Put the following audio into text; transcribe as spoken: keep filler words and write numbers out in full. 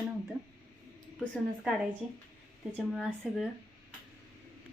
नव्हतं, पुसूनच काढायची, त्याच्यामुळं आज सगळं.